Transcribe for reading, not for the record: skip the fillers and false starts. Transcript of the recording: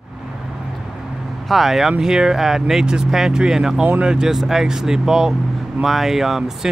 Hi, I'm here at Nature's Pantry, and the owner just actually bought my